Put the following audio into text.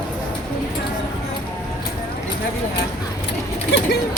ดีครับพี่ฮะ